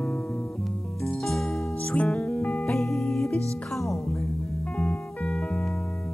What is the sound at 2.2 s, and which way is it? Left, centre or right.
Music, left.